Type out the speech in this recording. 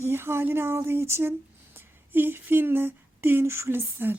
İ halini aldığı için. Ich finde den Schlüssel.